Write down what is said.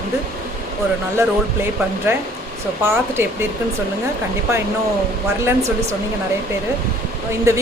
வந்து ஒரு நல்ல ரோல் ப்ளே பண்ணுறேன். ஸோ பார்த்துட்டு எப்படி இருக்குன்னு சொல்லுங்கள். கண்டிப்பாக இன்னும் வரலன்னு சொல்லி சொன்னீங்க நிறைய பேர். இந்த.